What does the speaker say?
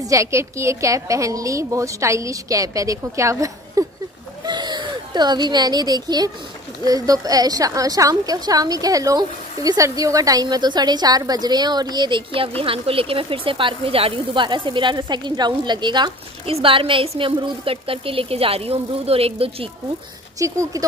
Jacket की एक cap पहन ली, बहुत स्टाइलिश कैप है, देखो क्या। तो अभी मैंने देखिए शाम ही कह लो क्योंकि सर्दियों का टाइम है, तो 4:30 बज रहे हैं। और ये देखिए अब विहान को लेके मैं फिर से पार्क में जा रही हूँ, दोबारा से मेरा सेकंड राउंड लगेगा। इस बार मैं इसमें अमरूद कट करके लेके जा रही हूँ, अमरूद और एक दो चीकू। चीकू की तो।